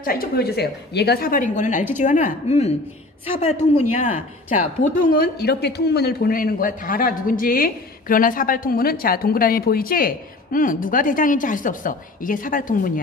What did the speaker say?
자, 이쪽 보여주세요. 얘가 사발인 거는 알지, 지환아? 사발 통문이야. 자, 보통은 이렇게 통문을 보내는 거야. 다 알아, 누군지. 그러나 사발 통문은, 자, 동그라미 보이지? 누가 대장인지 알 수 없어. 이게 사발 통문이야.